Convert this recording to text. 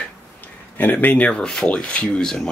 And it may never fully fuse in my